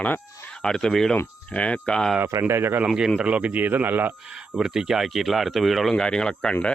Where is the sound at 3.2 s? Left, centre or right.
Right.